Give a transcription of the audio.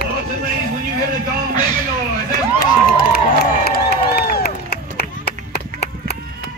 Lords and ladies, when you hear the gong, make a noise. That's one.